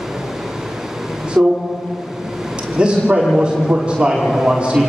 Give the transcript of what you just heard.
So this is probably the most important slide you're going to want to see.